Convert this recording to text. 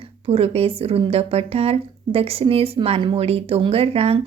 पूर्वेस रुंद पठार, दक्षिणेस मानमोडी डोंगररांग.